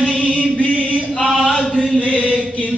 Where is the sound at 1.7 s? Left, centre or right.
Left.